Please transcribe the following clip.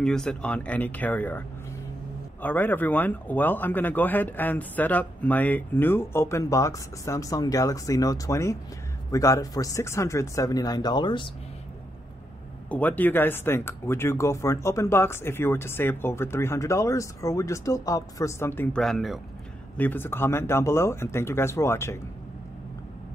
Use it on any carrier. Alright everyone, well, I'm gonna go ahead and set up my new open box Samsung Galaxy Note 20. We got it for $679. What do you guys think? Would you go for an open box if you were to save over $300, or would you still opt for something brand new? Leave us a comment down below, and thank you guys for watching.